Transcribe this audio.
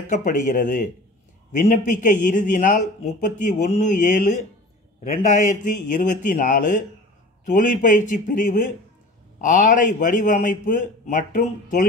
திறக்கப்படுகிறது. விண்ணப்பிக்க இறுதி நாள் 31/7/2024. தொழிற்பயிற்சி பிரிவு ஆடை வடிவமைப்பு மற்றும் தொழில்.